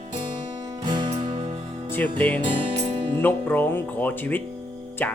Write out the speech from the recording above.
ชื่อเพลง นกร้องขอชีวิต